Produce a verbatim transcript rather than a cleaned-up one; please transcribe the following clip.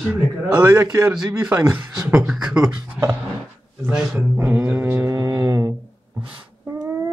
Ale jakie R G B fajne wyszło, kurwa. Znajdź ten monitor do ciebie. Mm.